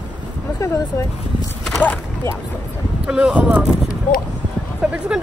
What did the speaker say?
I'm just gonna throw this away. But yeah, I'm just gonna. I mean, oh well. So we're just gonna.